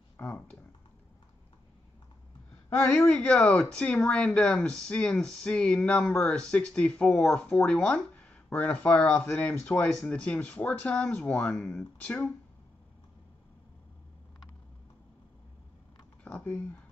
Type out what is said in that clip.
Oh, damn it. All right, here we go. Team Random CNC number 6441. We're going to fire off the names twice and the teams four times. 1, 2. Copy.